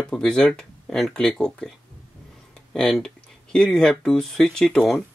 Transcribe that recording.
Wizard and click OK. And here you have to switch it on.